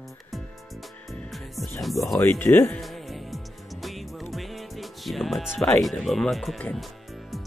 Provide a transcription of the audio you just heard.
Was haben wir heute? Die Nummer 2, da wollen wir mal gucken.